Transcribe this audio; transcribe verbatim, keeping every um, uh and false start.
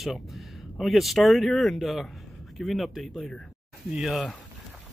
So I'm gonna get started here and uh, give you an update later. The uh,